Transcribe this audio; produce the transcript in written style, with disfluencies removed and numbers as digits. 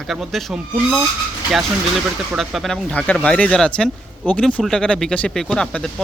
ঢাকার মধ্যে সম্পূর্ণ ক্যাশ অন ডেলিভারিতে প্রোডাক্ট পাবেন এবং ঢাকার বাইরে যারা আছেন অগ্রিম ফুল টাকাটা বিকাশে পে করে আপনাদের।